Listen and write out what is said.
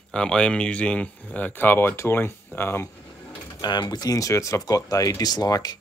I am using carbide tooling, and with the inserts that I've got, they dislike